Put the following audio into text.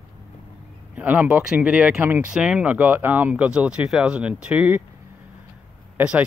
An unboxing video coming soon. I got Godzilla 2002 SA